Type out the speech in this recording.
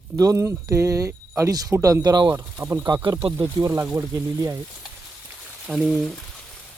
2 ते 2.5 फूट अंतरावर आपण काकर पद्धतीवर लागवड केलेली आहे आणि.